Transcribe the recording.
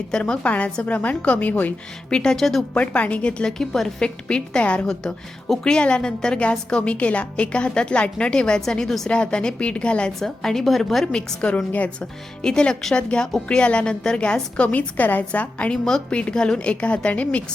तर मग पाण्याचं प्रमाण कमी होईल. पिठाच्या दुप्पट पाणी घेतलं की परफेक्ट पीठ तयार होतं. उकळी आल्यानंतर गॅस कमी केला, एका हातात लाटणं ठेवायचं आणि दुसऱ्या हाताने पीठ घालायचं आणि भरभर मिक्स करून घ्यायचं. इथे लक्षात घ्या, उकळी आल्यानंतर गॅस कमीच करायचा आणि मग पीठ घालून एका हाताने मिक्स.